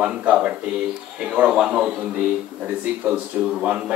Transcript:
1 కాబట్టి ఇక్కడ కూడా 1 అవుతుంది. That is equals to 1 by.